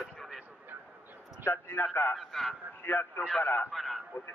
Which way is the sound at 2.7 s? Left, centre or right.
Left.